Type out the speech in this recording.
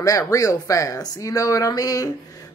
That real fast. You know what I mean?